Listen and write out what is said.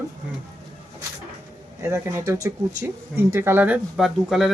এই দেখেন, এটা হচ্ছে কুচি, তিনটে কালারের বা দু কালারের।